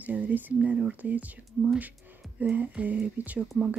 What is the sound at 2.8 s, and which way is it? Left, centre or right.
Speech, right.